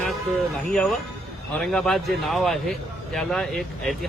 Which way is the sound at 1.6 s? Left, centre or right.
Centre.